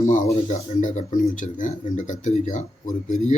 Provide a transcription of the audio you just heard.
அவரைக்காய் ரெண்டாக கட் பண்ணி வச்சுருக்கேன். 2 கத்திரிக்காய், ஒரு பெரிய.